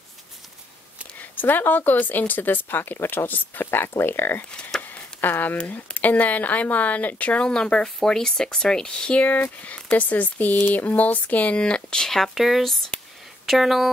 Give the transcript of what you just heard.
So that all goes into this pocket, which I'll just put back later. And then I'm on journal number 46 right here. This is the Moleskine Chapters journal.